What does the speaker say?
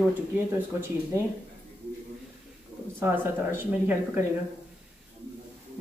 हो चुकी है तो इसको छीलते हैं, तो साथ साथ अर्श मेरी हेल्प करेगा।